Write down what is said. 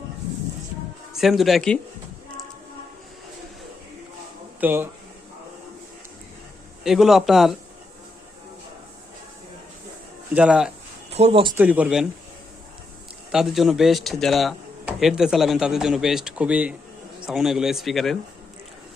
Same দুটো একই। তো এগুলো আপনার যারা ফোর বক্স তৈরি করবেন তাদের জন্য বেস্ট, যারা হেড দিয়ে চালাবেন তাদের জন্য বেস্ট। খুবই সাউন্ড এগুলো স্পিকারের।